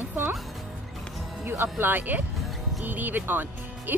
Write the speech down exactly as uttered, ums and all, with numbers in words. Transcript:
Form, you apply it, leave it on. If